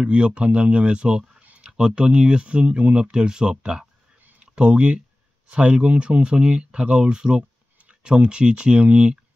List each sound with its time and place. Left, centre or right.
0.0 s speech: right